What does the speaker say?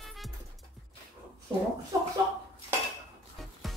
Sok, sok, sok.